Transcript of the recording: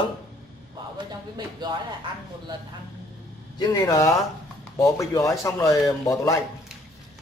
Bỏ vào trong cái bịch gói là ăn một lần ăn. Chứ gì nữa, bỏ bịch gói xong rồi bỏ tủ lạnh.